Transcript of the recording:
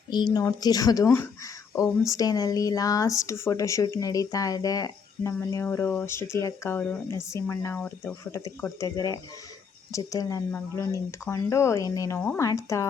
ಈಗ ನೋಡ್ತಿರೋದು home ಸ್ಟೇನಲ್ಲಿ last photoshoot ನಡೀತಾ ಇದೆ. ನಮ್ಮ ಮನೆಯವರು ಶ್ರುತಿ ಅಕ್ಕ ಅವರು ನರಸಿಂಹಣ್ಣ ಅವ್ರದ್ದು ಫೋಟೋ ತೆಕ್ಕೊಡ್ತಾ ಇದ್ದಾರೆ. ಜೊತೆಲಿ ನನ್ನ ಮಗಳು ನಿಂತ್ಕೊಂಡು ಏನೇನೋ ಮಾಡ್ತಾ.